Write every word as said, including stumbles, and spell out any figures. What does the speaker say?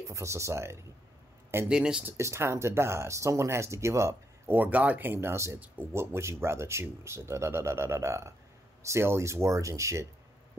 For, for society. And then it's, it's time to die. Someone has to give up. Or God came down and said, what would you rather choose? Da, da, da, da, da, da, da. Say all these words and shit.